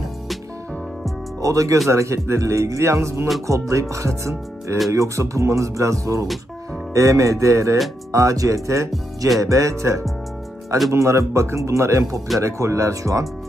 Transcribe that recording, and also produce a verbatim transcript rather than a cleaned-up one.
O da göz hareketleriyle ilgili. Yalnız bunları kodlayıp aratın. Ee, yoksa bulmanız biraz zor olur. E M D R, A C T, C B T. Hadi bunlara bir bakın. Bunlar en popüler ekoller şu an.